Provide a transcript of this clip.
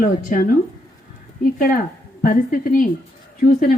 వచ్చాను. ఇక్కడ పరిస్థితిని చూసిన.